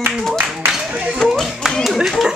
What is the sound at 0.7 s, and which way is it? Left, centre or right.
Clapping, centre.